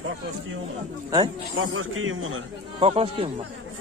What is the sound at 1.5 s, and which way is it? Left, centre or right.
Speech, right.